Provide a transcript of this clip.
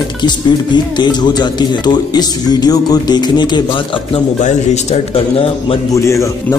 की स्पीड भी तेज हो जाती है। तो इस वीडियो को देखने के बाद अपना मोबाइल रिस्टार्ट करना मत भूलिएगा।